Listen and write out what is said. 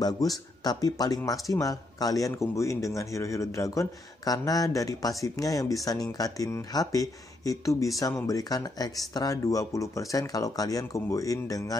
Bagus, tapi paling maksimal kalian komboin dengan hero-hero dragon karena dari pasifnya yang bisa ningkatin HP itu bisa memberikan ekstra 20% kalau kalian komboin dengan.